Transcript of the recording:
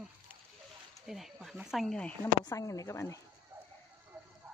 Đây này, quả nó xanh như này, nó màu xanh này, này các bạn này.